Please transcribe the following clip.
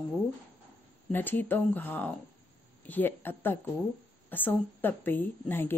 ကို နွားထီးသုံးကောင်ရဲ့အသက်ကို အဆုံးသတ်ပေးနိုင်ခဲ့။